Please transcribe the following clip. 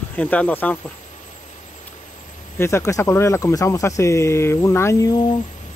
Entrando a Sanford. Esta colonia la comenzamos hace un año.